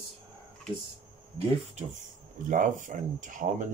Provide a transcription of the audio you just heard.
This gift of love and harmony.